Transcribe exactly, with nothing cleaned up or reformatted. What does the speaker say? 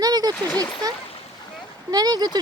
Nereye götüreceksin? Nereye götüreceksin?